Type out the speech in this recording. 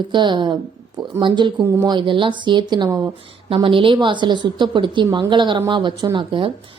மஞ்சள் குங்குமம் இதெல்லாம் சேர்த்து நம்ம நிலைவாசலை சுத்தப்படுத்தி மங்களகரமாக வச்சோன்னாக்க.